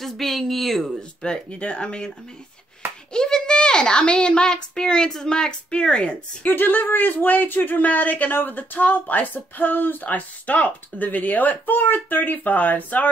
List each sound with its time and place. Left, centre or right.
0.0 s a woman's voice: centre
1.2 s a child's voice: centre
6.4 s speech: left